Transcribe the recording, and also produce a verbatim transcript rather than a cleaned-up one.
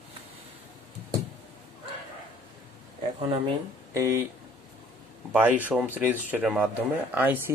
এখন আমি এই বাইশ ওহমস রেজিস্টারের মাধ্যমে আইসি।